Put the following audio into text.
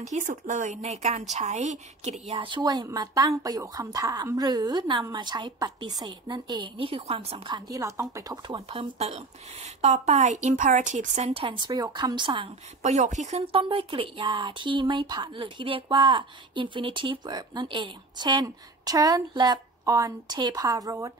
ที่สุดเลยในการใช้กริยาช่วยมาตั้งประโยคคำถาม หรือนำมาใช้ปฏิเสธนั่นเอง นี่คือความสำคัญที่เราต้องไปทบทวนเพิ่มเติม ต่อไป imperative sentence ประโยคคำสั่ง ประโยคที่ขึ้นต้นด้วยกริยาที่ไม่ผันหรือที่เรียกว่า infinitive verb นั่นเอง เช่น turn left on Tepa Road.